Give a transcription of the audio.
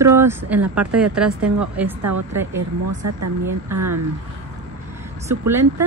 En la parte de atrás tengo esta otra hermosa también suculenta.